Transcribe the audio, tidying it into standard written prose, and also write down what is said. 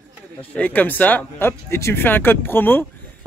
Et comme ça, hop, et tu me fais un code promo.